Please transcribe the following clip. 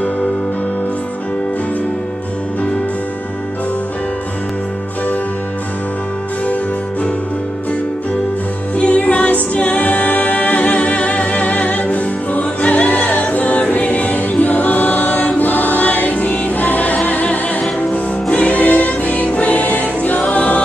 Here I stand, forever in your mighty hand, living with your